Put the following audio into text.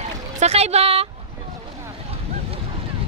Sakay ba?